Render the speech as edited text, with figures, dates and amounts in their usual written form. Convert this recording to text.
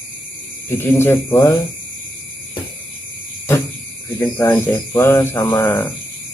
Bikin cebol, bikin bahan cebol sama.